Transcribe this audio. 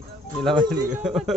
Ilaman.